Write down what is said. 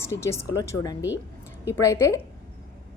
Stitch చేసుకోవాలో చూడండి. ఇప్పుడైతే.